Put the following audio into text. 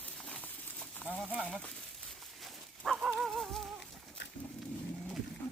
มาข้างหลังมา